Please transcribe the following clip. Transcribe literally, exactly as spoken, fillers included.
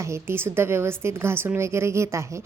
आहे तीसुद्धा व्यवस्थित घासून वगैरे घेत आहे.